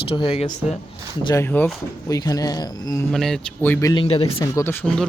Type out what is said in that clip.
হয়ে গেছে। যাই হোক, ওইখানে মানে ওই বিল্ডিংটা দেখছেন কত সুন্দর।